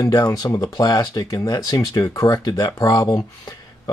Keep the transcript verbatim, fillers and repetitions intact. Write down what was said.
Down some of the plastic, and that seems to have corrected that problem.